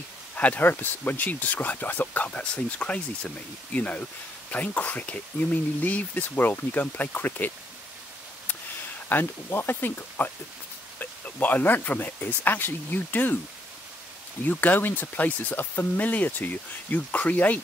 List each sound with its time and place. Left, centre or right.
0.4 s speech: left
2.2 s speech: centre
9.1 s speech: left
14.4 s speech: left